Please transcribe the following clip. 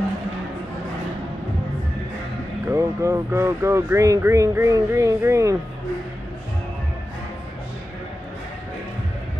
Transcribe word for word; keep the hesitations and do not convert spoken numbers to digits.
Go, go, go, go. Green, green, green, green, green.